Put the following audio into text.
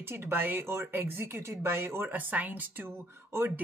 By or executed by or assigned to or